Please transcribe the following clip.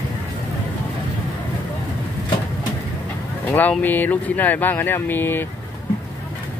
ของเรามีลูกชิ้นอะไรบ้างอันเนี้ยมี